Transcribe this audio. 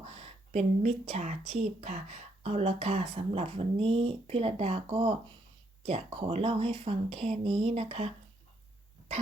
เป็นมิจฉาชีพค่ะ เอาละค่ะสำหรับวันนี้พี่ระดาก็ จะขอเล่าให้ฟังแค่นี้นะคะ